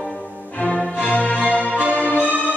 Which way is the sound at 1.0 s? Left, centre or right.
Left.